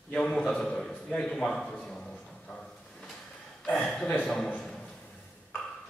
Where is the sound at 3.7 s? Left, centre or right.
Centre.